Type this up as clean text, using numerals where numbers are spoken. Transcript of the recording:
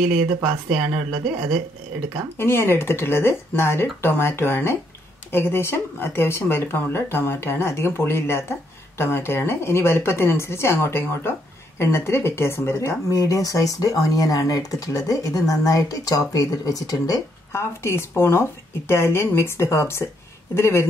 ഏത് പാസ്തയാണ് ഉള്ളത് അത് എടുക്കാം. ഇനി ഞാൻ എടുത്തിട്ടുള്ളത് 4 ടൊമാറ്റോ ആണ്. ഏകദേശം അത്യാവശ്യം വലിപ്പമുള്ള ടൊമാറ്റോ ആണ്, അധികം പുളിയില്ലാത്ത ടൊമാറ്റോ ആണ്. ഇനി വലിപ്പത്തിനനുസരിച്ച് അങ്ങോട്ടോ ഇങ്ങോട്ടോ എണ്ണത്തിൽ വ്യത്യാസം വരുത്താം. Medium sized onion ആണ് എടുത്തിട്ടുള്ളത്. ഇത് നന്നായിട്ട് ചോപ്പ് ചെയ്ത് വെച്ചിട്ടുണ്ട്. Half teaspoon of Italian mixed herbs. ഇതിൽ വരുന്ന